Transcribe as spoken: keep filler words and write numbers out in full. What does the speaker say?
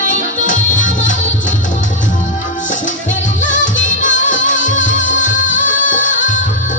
সুখের লাগে না।